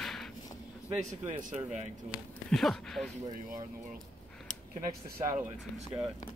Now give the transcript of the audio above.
It's basically a surveying tool. Yeah. Tells you where you are in the world. Connects to satellites in the sky.